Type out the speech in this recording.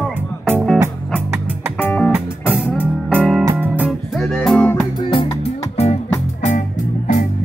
Say they will bring me guilty.